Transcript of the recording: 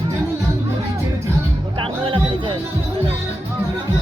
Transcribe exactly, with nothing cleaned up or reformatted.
কার mobile আছে নিচে?